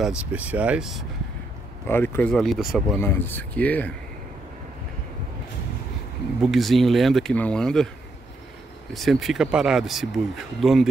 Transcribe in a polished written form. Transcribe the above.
Especiais. Olha que coisa linda essa Bonanza. Isso aqui é um bugzinho lenda que não anda. Ele sempre fica parado esse bug. O dono